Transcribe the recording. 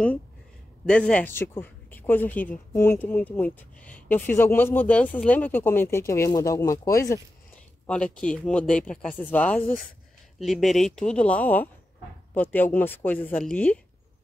Desértico. Que coisa horrível. Muito, muito, muito. Eu fiz algumas mudanças. Lembra que eu comentei que eu ia mudar alguma coisa? Olha aqui, mudei pra cá esses vasos. Liberei tudo lá, ó. Botei algumas coisas ali.